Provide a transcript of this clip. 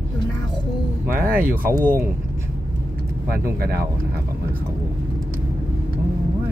อยู่นาคู ไม่อยู่เขาวง บ้านทุ่งกระเดานะครับอำเภอเขาวง โอ้